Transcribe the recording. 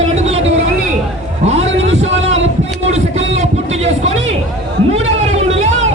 అడుగుల దూరాన్ని 6 నిమిషాల 33 సెకండ్లలో పూర్తి చేసుకొని మూడవ రౌండ్లో.